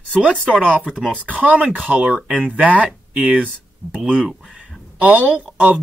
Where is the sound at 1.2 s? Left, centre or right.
Right.